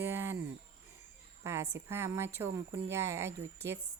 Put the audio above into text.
อนๆป้าสิพามาชมคุณยายอายุ